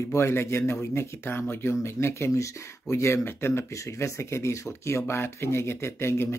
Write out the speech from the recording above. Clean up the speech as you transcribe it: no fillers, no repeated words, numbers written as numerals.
Baj legyen, nehogy neki támadjon, meg nekem is, ugye, mert tegnap is, hogy veszekedés volt, kiabált, fenyegetett engem.